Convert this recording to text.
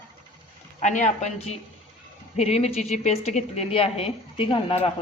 आणि आपण जी हिरवी मिरचीची पेस्ट घेतलेली आहे ती घालणार आहोत.